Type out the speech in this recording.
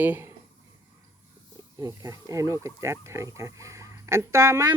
นี่ค่ะ ยายนงก็จัดให้ค่ะ อันต่อมา